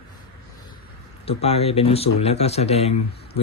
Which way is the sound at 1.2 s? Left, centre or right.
Centre.